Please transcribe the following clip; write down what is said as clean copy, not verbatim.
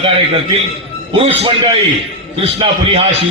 सहकार्य करतील. पुरुष मंडळी, कृष्णापुरी हा.